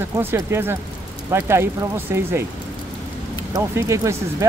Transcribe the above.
Com certeza vai estar aí para vocês aí. Então fiquem com esses belos.